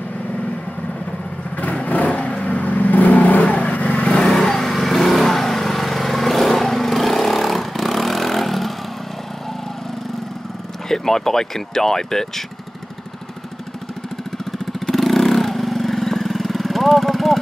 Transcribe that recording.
Hit my bike and die, bitch.